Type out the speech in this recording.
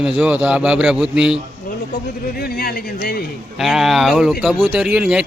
તમે જુઓ તો આ બાબરા ભૂતની. ઓલું કબૂતરું રહ્યું ને, ત્યાં લગીને જવી. હા, ઓલું કબૂતર રહ્યું ને.